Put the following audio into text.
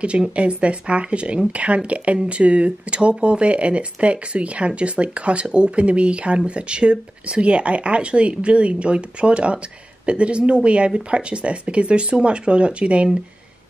Packaging is this packaging. Can't get into the top of it, and it's thick, so you can't just like cut it open the way you can with a tube. So yeah, I actually really enjoyed the product, but there is no way I would purchase this because there's so much product you then